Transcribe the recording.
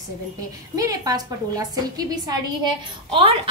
7 पे। मेरे पास पटोला सिल्क की भी साड़ी है और।